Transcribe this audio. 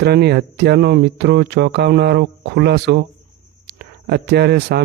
મિત્રની હત્યાનો મિત્રો ચોંકાવનારો ખુલાસો અત્યારે સામે.